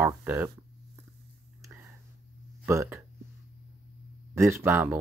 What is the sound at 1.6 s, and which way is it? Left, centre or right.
Whispering, centre.